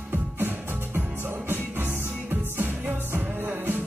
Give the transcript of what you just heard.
Don't keep your secrets to yourself.